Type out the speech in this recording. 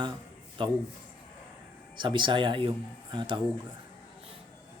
Tahog. Sa Bisaya yung tahog.